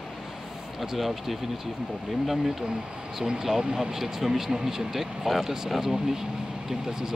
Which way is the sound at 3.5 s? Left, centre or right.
Right.